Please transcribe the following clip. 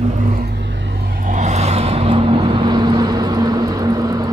(no speech)